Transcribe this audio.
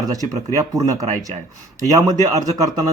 अर्जाची प्रक्रिया पूर्ण करायची आहे. यामध्ये अर्ज करताना.